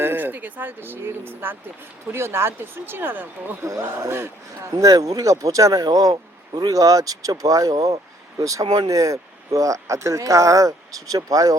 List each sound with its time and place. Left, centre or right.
0.0 s speech: right
4.7 s speech: right